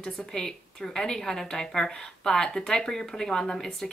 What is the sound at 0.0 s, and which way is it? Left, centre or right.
A woman's voice, centre.